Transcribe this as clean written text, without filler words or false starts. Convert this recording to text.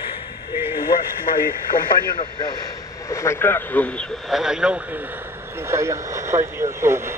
was my companion of my classrooms, and I know him since I am 5 years old.